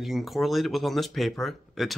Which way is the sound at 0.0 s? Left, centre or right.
Centre.